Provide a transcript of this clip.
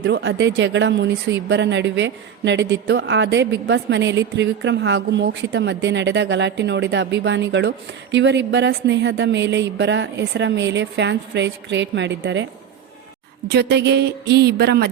ಅದೇ ಜಗಳ ಮುನಿಸು ಇಬ್ಬರ ನಡುವೆ ನಡೆದಿತ್ತು. ಅದೇ ಬಿಗ್ ಬಾಸ್ ಮನೆಯಲ್ಲಿ ತ್ರಿವಿಕ್ರಮ್ ಹಾಗೂ ಮೋಕ್ಷಿತ ಮಧ್ಯೆ ನಡೆದ ಗಲಾಟೆ ನೋಡಿದ ಅಭಿಮಾನಿಗಳು ಇವರಿಬ್ಬರ ಸ್ನೇಹದ ಮೇಲೆ, ಇಬ್ಬರ ಹೆಸರ ಮೇಲೆ fans page create ಮಾಡಿದ್ದಾರೆ. ಜೊತೆಗೆ ಈ ಇಬ್ಬರ ಮಧ್ಯೆ.